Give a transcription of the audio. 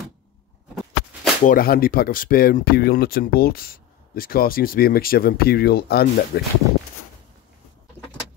Bought a handy pack of spare Imperial nuts and bolts. This car seems to be a mixture of Imperial and metric.